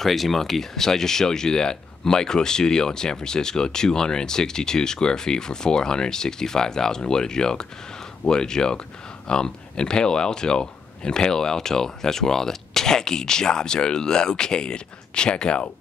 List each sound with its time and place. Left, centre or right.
0.0 s speech: centre; by 15.6 s left